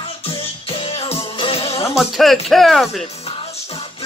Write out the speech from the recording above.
I'm going to take care of it.